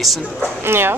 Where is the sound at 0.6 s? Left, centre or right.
Right.